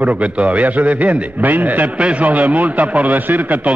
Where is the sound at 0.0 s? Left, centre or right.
Right.